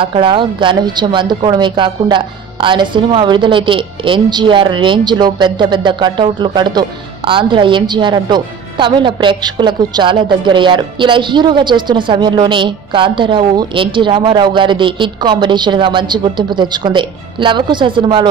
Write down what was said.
అక్కడ ఘన విజయం అందుకోవడమే కాకుండా ఆయన సినిమా విడుదలైతే ఎంజీఆర్ రేంజ్ లో పెద్ద పెద్ద కటౌట్లు కడుతూ ఆంధ్ర ఎంజీఆర్ అంటూ తమిళ ప్రేక్షకులకు చాలా దగ్గరయ్యారు. ఇలా హీరోగా చేస్తున్న సమయంలోనే కాంతారావు ఎన్టీ రామారావు గారిది హిట్ కాంబినేషన్ గా మంచి గుర్తింపు తెచ్చుకుంది. లవకుశ సినిమాలో.